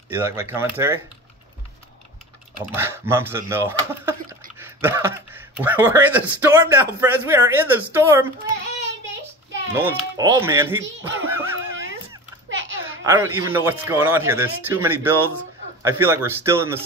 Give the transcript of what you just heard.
You like my commentary? Oh, my mom said no. We're in the storm now, friends. We are in the storm. We're in the storm. Nolan's, oh man, he. I don't even know what's going on here. There's too many builds. I feel like we're still in the